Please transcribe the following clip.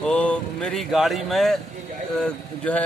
वो मेरी गाड़ी में जो है।